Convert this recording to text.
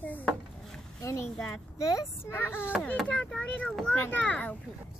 And I got this mushroom from LP.